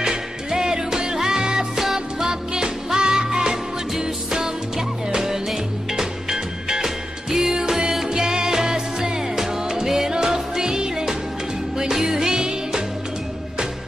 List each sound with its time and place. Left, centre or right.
0.0 s music: right
1.8 s music: centre
2.2 s music: right